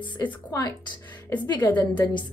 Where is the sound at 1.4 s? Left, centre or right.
Left.